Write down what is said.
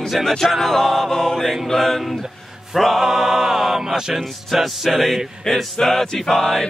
In the Channel of Old England. From Ushant to Scilly, it's 35.